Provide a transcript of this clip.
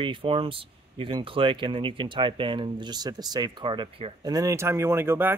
Forms, you can click and then you can type in and just hit the save card up here. And then anytime you want to go back,